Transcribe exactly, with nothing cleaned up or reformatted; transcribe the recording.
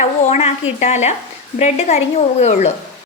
Stove ഓണാക്കി ഇട്ടാൽ bread കരിഞ്ഞു പോവുകയുള്ളൂ.